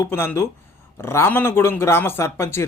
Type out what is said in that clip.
నందు రామన్నగూడెం గ్రామ సర్పంచి.